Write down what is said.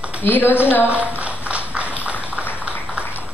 ఈ రోజున.